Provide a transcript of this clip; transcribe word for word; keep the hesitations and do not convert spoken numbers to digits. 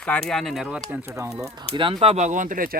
కార్యాన్ని నిర్వర్తించడంలో ఇదంతా భగవంతుడే.